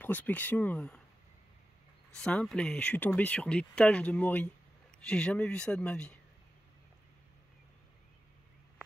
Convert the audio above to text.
Prospection simple et je suis tombé sur des taches de morilles. J'ai jamais vu ça de ma vie.